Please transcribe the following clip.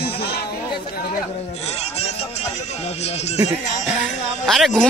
अरे घूम।